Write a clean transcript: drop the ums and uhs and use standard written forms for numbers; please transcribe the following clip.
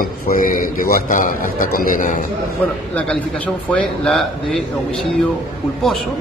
Llegó a esta condena. Bueno, la calificación fue la de homicidio culposo.